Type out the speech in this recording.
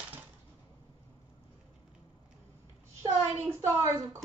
Shining Stars of